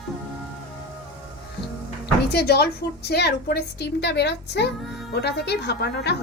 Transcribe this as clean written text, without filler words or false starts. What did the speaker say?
নিচে জল ফুটছে আর উপরে স্টিমটা বেরোচ্ছে, ওটা থেকেই ভাপানোটা।